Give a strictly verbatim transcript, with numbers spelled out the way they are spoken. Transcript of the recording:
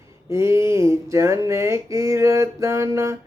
ઈચને કીર્તન.